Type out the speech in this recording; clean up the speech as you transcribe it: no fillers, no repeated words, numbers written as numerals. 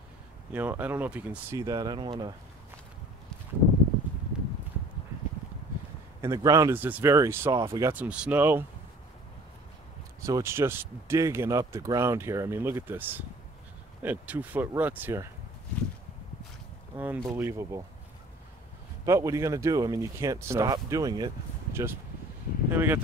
You know, I don't know if you can see that. I don't want to. And the ground is just very soft. We got some snow, so it's just digging up the ground here. I mean, look at this. Yeah, 2-foot ruts here. Unbelievable. But what are you going to do? I mean, you can't stop doing it. Just, and we got